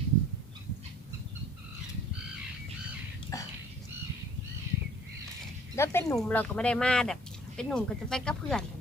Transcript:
แล้วเป็นหนุ่มเราก็ไม่ได้มาแบบ เป็นหนุ่มก็จะไปกับเพื่อน